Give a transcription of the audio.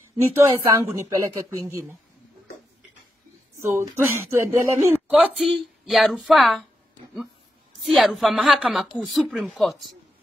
Nitoe zangu nipeleke kwingine. So tuendelee. Mimi koti ya rufaa, si ya rufaa, mahakama kuu, Supreme Court.